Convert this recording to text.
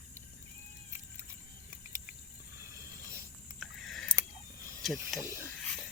செத்தல்.